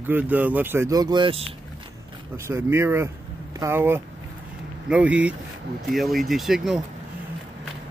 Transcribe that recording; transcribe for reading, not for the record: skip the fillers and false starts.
Good left side door glass, left side mirror, power, no heat with the LED signal.